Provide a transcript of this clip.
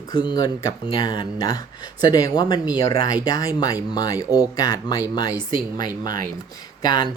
คือเงินกับงานนะ แสดงว่ามันมีรายได้ใหม่ๆ โอกาสใหม่ๆ สิ่งใหม่ๆ การ